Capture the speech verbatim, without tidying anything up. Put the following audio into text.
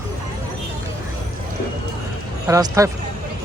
রাস্তায়।